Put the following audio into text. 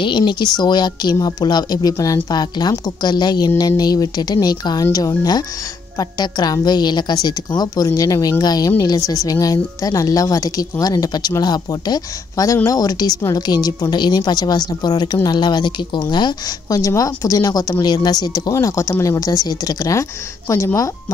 இன்றைக்கி சோயா கீமா புலாவ் எப்படி பண்ணலான்னு பார்க்கலாம். குக்கரில் எண்ணெய் நெய் விட்டுட்டு நெய் காஞ்ச உடனே பட்டை, கிராம்பு, ஏலக்காய் சேர்த்துக்கோங்க. பொரிஞ்சோன்ன வெங்காயம், நீள சைஸ் வெங்காயத்தை நல்லா வதக்கிக்கோங்க. 2 பச்சை மிளகா போட்டு வதக்கணும். 1 டீஸ்பூன் அளவுக்கு இஞ்சி பூண்டு, இதையும் பச்சை வாசனை போகிற வரைக்கும் நல்லா வதக்கிக்கோங்க. கொஞ்சமாக புதினா கொத்தமல்லி இருந்தால் சேர்த்துக்கோங்க. நான் கொத்தமல்லி மட்டும் தான் சேர்த்துருக்குறேன். கொஞ்சமாக.